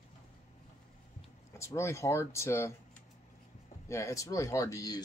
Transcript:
It's really hard to, yeah, it's really hard to use.